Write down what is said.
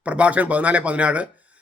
പ്രഭാഷകൻ 14:17.